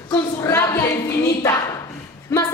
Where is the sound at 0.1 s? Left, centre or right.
Centre.